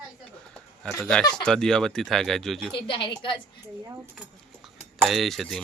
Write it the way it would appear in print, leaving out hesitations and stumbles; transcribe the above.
હા, તો ગાઈસ, તો દીવાબત્તી થાય ગાઈસ, જોજો. ડાયરેક્ટ જ. જય સતી.